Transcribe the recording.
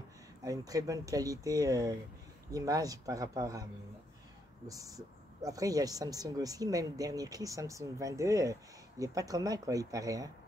A une très bonne qualité image par rapport à. Après, il y a le Samsung aussi, même dernier cri, Samsung 22, il est pas trop mal, quoi, il paraît. Hein.